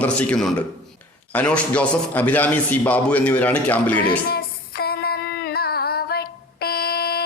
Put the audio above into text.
സന്ദർശിക്കുന്നുണ്ട്. Anosh Joseph, Abhirami C Babu എന്നിവരാണ് camp leaders. മനസ്സ് നന്നാവട്ടെ.